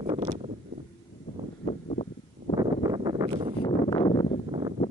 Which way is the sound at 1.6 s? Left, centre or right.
Left.